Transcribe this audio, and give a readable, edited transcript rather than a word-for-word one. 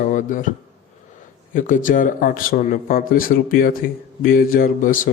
વિસાવદર 1835 રૂપિયાથી 2200.